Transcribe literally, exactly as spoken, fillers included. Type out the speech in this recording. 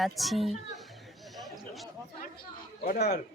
আছি।